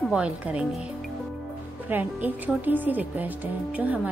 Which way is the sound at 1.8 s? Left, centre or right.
Right.